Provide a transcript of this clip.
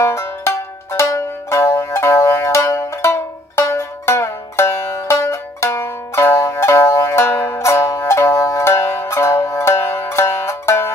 (no speech)